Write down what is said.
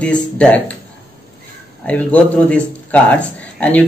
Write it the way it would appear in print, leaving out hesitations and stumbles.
This deck, I will go through these cards and you